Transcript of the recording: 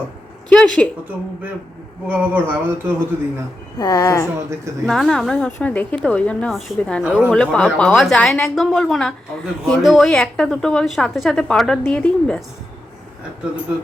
কি হয়েছে? কত পোকামাকড় হয়, আমাদের তো হতে দিই না। হ্যাঁ। সবসময় দেখতে থাকি। না না, আমরা সবসময় দেখি তো, ওই জন্য অসুবিধা হয় না। ও হলে পাওয়া যায় না একদম বলবো না, কিন্তু ওই একটা দুটো বল সাথে সাথে পাউডার দিয়ে দিই, ব্যাস। একটা দুটো।